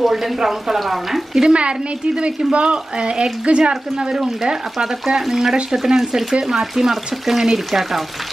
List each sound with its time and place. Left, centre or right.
0.0 s speech: centre
1.5 s speech: right
4.7 s speech: centre